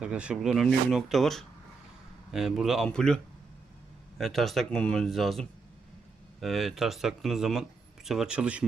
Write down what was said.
Arkadaşlar, burada önemli bir nokta var. Burada ampulü ters takmamanız lazım. Ters taktığınız zaman bu sefer çalışmıyor.